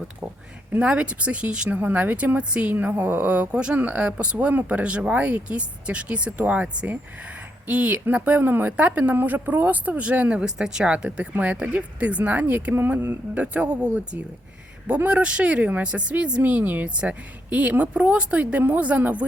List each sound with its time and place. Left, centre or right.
0.7 s speech: centre
1.8 s speech: right
2.7 s speech: right
8.7 s speech: centre